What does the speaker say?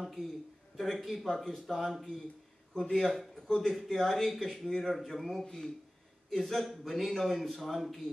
की, तरक्की पाकिस्तान की, खुद इख्तियारी कश्मीर और जम्मू की, इज़्ज़त बनी नौ इंसान की।